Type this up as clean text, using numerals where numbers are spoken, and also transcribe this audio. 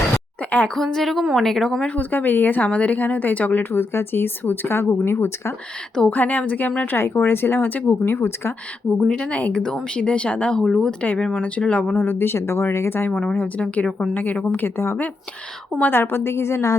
তো এখন যেরকম অনেক রকমের ফুচকা বেরিয়ে গেছে, আমাদের এখানেও তাই চকলেট ফুচকা, চিজ ফুচকা, ঘুগনি ফুচকা। তো ওখানে আজকে আমরা ট্রাই করেছিলাম হচ্ছে ঘুগনি ফুচকা। ঘুগনিটা না একদম সিধে সাদা হলুদ টাইপের মনে হচ্ছিলো, লবণ হলুদ দিয়ে সেদ্ধ করে রেখেছে। আমি মনে মনে ভাবছিলাম কীরকম না কীরকম খেতে হবে। ওমা, তারপর দেখি যে না।